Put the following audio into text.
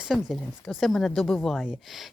Всьому Зеленський, оце мене добиває.